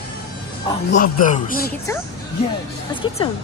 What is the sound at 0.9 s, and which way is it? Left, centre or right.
Speech, left.